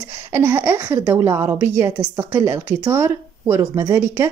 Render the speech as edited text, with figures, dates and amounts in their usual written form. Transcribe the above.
أنها آخر دولة عربية تستقل القطار، ورغم ذلك.